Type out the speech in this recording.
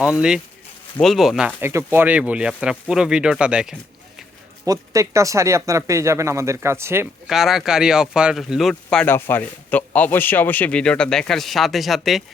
Only বলবো না, একটু পরেই বলি, আপনারা পুরো ভিডিওটা দেখেন। প্রত্যেকটা শাড়ি আপনারা পেয়ে যাবেন আমাদের কাছে কারাকারি অফার, লুটপাট অফারে। তো অবশ্যই অবশ্যই ভিডিওটা দেখার সাথে সাথে।